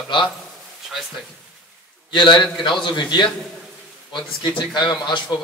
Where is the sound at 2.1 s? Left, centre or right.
Left.